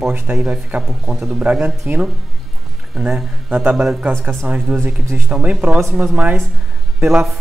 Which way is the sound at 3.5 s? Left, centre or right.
Right.